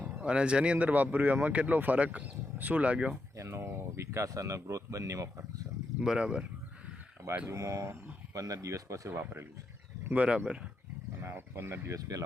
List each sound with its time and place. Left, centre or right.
0.1 s speech: centre
3.3 s speech: right
6.0 s speech: centre
7.5 s speech: right
8.3 s speech: right
9.1 s speech: right
10.2 s speech: centre
11.2 s speech: right
11.9 s speech: right